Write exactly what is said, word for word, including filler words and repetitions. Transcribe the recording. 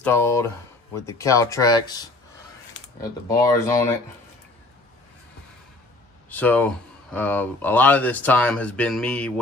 Installed with the Caltracs, got the bars on it. So uh, a lot of this time has been me.